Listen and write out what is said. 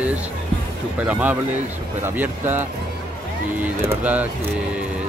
Es súper amable, súper abierta y de verdad que